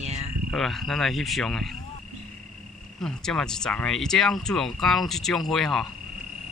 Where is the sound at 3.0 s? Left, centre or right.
Centre.